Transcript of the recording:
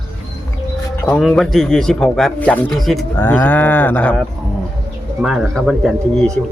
ของวันที่ 26 ครับ จันทร์ที่ 10 26 นะครับ มาแล้วครับวันจันทร์ที่